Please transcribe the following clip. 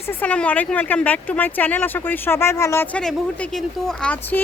আসসালামু আলাইকুম, welcome back to my channel. আশা করি সবাই ভালো আছেন। এই মুহূর্তে কিন্তু আছি।